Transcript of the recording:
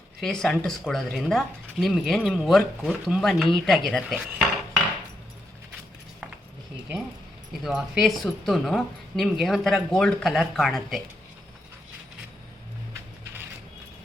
Face ಅಂಟಿಸ್ಕೊಳ್ಳೋದ್ರಿಂದ ನಿಮಗೆ ನಿಮ್ಮ work ತುಂಬ ನೀಟಾಗಿರತ್ತೆ. ಹೀಗೆ ಇದು ಆ ಫೇಸ್ ಸುತ್ತೂ ನಿಮಗೆ ಒಂಥರ ಗೋಲ್ಡ್ ಕಲರ್ ಕಾಣುತ್ತೆ.